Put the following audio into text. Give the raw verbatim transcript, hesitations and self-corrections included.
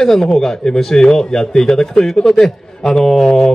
さんの方がエムシーをやっていただくということで、あのー